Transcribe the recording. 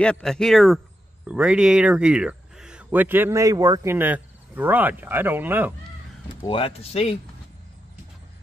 Yep, a heater, radiator heater, which it may work in the garage. I don't know. We'll have to see.